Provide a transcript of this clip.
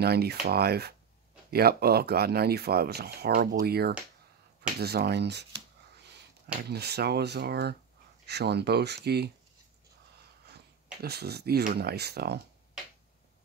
95. Yep. Oh, God. 95 was a horrible year for designs. Agnes Salazar. Sean Boski. These were nice, though.